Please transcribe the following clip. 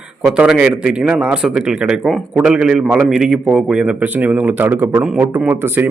கொத்தவரங்காய் எடுத்துக்கிட்டிங்கன்னா நார்சத்துக்கள் கிடைக்கும். குடல்களில் மலம் இறுகி போகக்கூடிய அந்த பிரச்சனை வந்து உங்களுக்கு தடுக்கப்படும். ஒட்டுமொத்த.